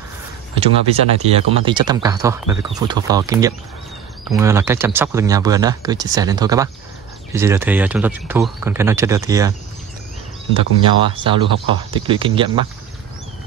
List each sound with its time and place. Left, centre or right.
0.6 s speech: centre
10.5 s speech: centre